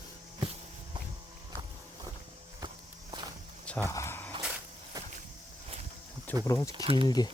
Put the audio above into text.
자, 이쪽으로 길게.